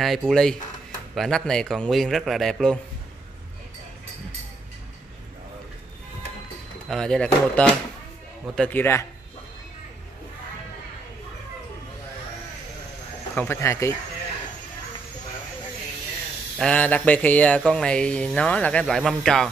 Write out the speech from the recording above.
Hai puly và nắp này còn nguyên rất là đẹp luôn. Đây là cái motor Kira 0,2 kg. Đặc biệt thì con này nó là cái loại mâm tròn.